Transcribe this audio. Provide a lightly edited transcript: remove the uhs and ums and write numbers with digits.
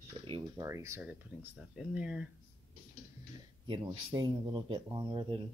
Show you, we've already started putting stuff in there. Again, we're staying a little bit longer than